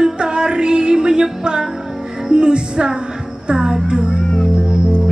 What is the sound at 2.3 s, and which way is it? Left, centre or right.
Speech, right.